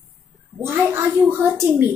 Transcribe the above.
Why are you hurting me?